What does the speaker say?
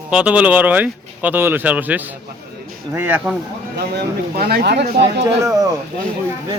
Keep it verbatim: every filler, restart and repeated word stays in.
কত বলো বড় ভাই, কত বলো সর্বশেষ? ভাই এখন।